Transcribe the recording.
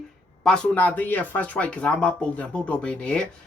ဘာစီလိုနာအသင်းရဲ့ first choice ကစားသမားပုံစံမဟုတ်တော့ဘဲနဲ့။